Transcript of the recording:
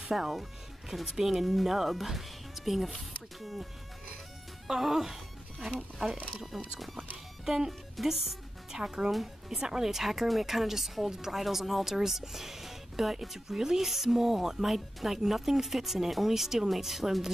Fell because it's being a nub. It's being a freaking... Oh, I don't know what's going on. Then this tack room, it's not really a tack room, it kind of just holds bridles and halters, but it's really small. Like, nothing fits in it, only stablemates.